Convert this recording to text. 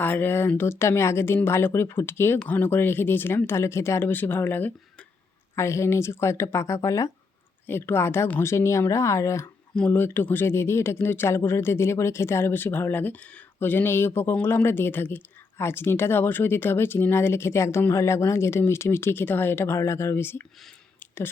আর দুধটা আমি আগের দিন ভালো করে ফুটিয়ে ঘন করে রেখে দিয়েছিলাম, তাহলে খেতে আরও বেশি ভালো লাগে। আর এখানে নিয়েছি কয়েকটা পাকা কলা, একটু আদা ঘষে নিয়ে আমরা, আর মূলো একটু ঘষে দিয়ে দিই। এটা কিন্তু চাল গুঁড়োতে দিলে পরে খেতে আরও বেশি ভালো লাগে, ওই জন্য এই উপকরণগুলো আমরা দিয়ে থাকি। আর চিনিটা তো অবশ্যই দিতে হবে, চিনি না দিলে খেতে একদম ভালো লাগবে না, যেহেতু মিষ্টি মিষ্টি খেতে হয়, এটা ভালো লাগে আরও বেশি। তো।